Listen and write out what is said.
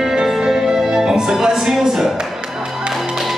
Он согласился.